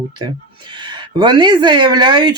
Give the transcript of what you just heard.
Вони заявляють,